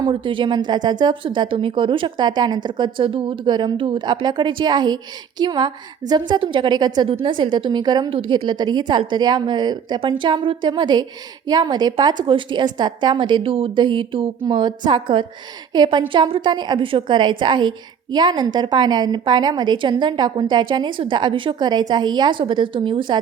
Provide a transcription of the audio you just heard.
मृत्युंजय मंत्राचा जपसुद्धा तुम्ही करू शकता. त्यानंतर कच्चं दूध, गरम दूध आपल्याकडे जे आहे किंवा समजा तुमच्याकडे कच्चं दूध नसेल तर तुम्ही गरम दूध घेतलं तरीही चालतं. त्या पंचामृतमध्ये यामध्ये 5 गोष्टी असतात. त्यामध्ये दूध, दही, तूप, मध, साखर हे पंचामृताने अभिषेक करायचा आहे. यानंतर पाण्यामध्ये चंदन टाकून त्याच्याने सुद्धा अभिषेक करायचा आहे. यासोबतच तुम्ही उसाचा